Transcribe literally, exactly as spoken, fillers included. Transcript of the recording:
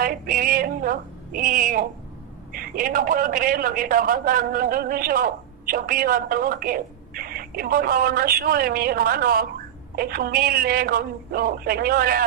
Despidiendo y, y no puedo creer lo que está pasando. Entonces yo, yo pido a todos que, que por favor me ayuden. Mi hermano es humilde con su señora.